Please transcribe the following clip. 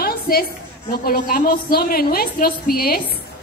Entonces, lo colocamos sobre nuestros pies.